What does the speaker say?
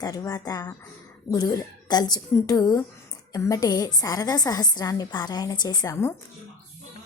తరువాత గురువులు తలుచుకుంటూ ఎమ్మటే శారదా సహస్రాన్ని పారాయణ చేశాము.